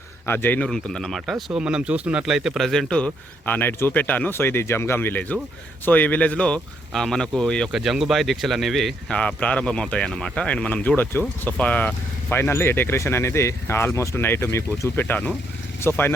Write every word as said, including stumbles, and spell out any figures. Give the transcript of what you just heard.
ఆ జైనూర్ ఉంటుందన్నమాట. సో మనం చూస్తున్నట్లయితే ప్రజెంట్ ఆ నైట్ చూపెట్టాను. సో ఇది జంగాం విలేజ్. సో ఈ విలేజ్లో ఆ, మనకు ఈ యొక్క జంగుబాయి దీక్షలు అనేవి ఆ, ప్రారంభమవుతాయి అన్నమాట. అండ్ మనం చూడొచ్చు. So finally decoration అనేది ఆల్మోస్ట్ నైట్ మీకు చూపెట్టాను. So final.